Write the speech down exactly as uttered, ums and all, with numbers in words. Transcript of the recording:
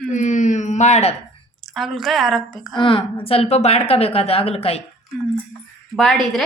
ಮಾಡೋದು. ಹಾಗಲಕಾಯಿ ಹಾರಾಕ್ಬೇಕಾ? ಹಾಂ, ಒಂದು ಸ್ವಲ್ಪ ಬಾಡ್ಕೋಬೇಕು ಅದು ಹಾಗಲಕಾಯಿ. ಬಾಡಿದರೆ.